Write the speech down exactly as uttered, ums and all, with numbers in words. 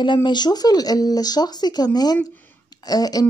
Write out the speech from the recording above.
لما يشوف ال- الشخص كمان آه، ان.